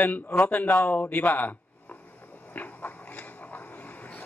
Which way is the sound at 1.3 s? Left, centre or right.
Left.